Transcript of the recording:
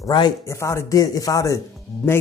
Right? If I'd have made